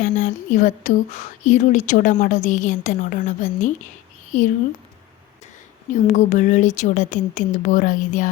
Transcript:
Channel. ಇವತ್ತು ಈರುಳ್ಳಿ ಚೂಡ ಮಾಡೋದು ಹೇಗೆ ಅಂತ ನೋಡೋಣ ಬನ್ನಿ. ನಿಮಗೂ ಬೆಳ್ಳುಳ್ಳಿ ಚೂಡ ತಿಂದು ತಿಂದು ಬೋರ್ ಆಗಿದೆಯಾ?